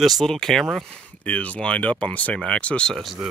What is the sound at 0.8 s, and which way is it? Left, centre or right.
Speech, centre.